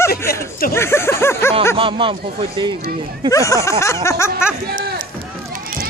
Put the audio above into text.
Mom, mom, mom, hofo te ivi.